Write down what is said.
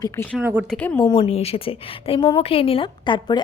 কৃষ্ণনগর থেকে মোমো নিয়ে এসেছে, তাই মোমো খেয়ে নিলাম। তারপরে